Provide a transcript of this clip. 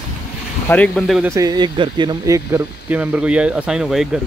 हर एक बंदे को जैसे एक घर के मेंबर को ये असाइन होगा एक घर।